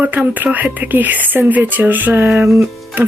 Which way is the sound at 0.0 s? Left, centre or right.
Right.